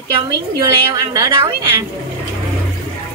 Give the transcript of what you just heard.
Cho miếng dưa leo ăn đỡ đói nè.